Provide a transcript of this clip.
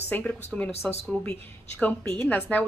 Sempre costumo ir no Sam's Club de Campinas, né? O